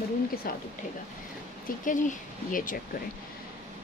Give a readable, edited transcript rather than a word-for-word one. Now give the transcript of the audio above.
Maroon के साथ उठेगा, ठीक है जी। ये चेक करें।